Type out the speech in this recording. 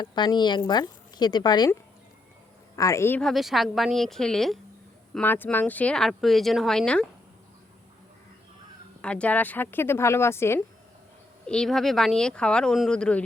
বানিয়ে একবার খেতে পারেন। আর এইভাবে শাক বানিয়ে খেলে মাছ মাংসের আর প্রয়োজন হয় না। আর যারা শাক খেতে ভালোবাসেন, এইভাবে বানিয়ে খাওয়ার অনুরোধ রইল।